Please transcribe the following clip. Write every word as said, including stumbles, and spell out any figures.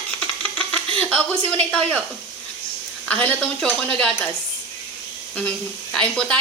Ubusin mo na yung toyo. Akin na tong choco na gatas. Kain po tayo.